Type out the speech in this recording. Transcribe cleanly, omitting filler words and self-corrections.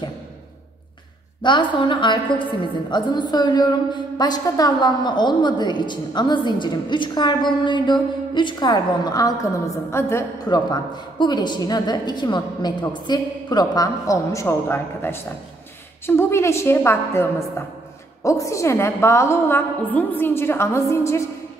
Daha sonra alkoksimizin adını söylüyorum. Başka dallanma olmadığı için ana zincirim 3 karbonluydu. 3 karbonlu alkanımızın adı propan. Bu bileşiğin adı 2-metoksi propan olmuş oldu arkadaşlar. Şimdi bu bileşiğe baktığımızda oksijene bağlı olan uzun zinciri ana zincir,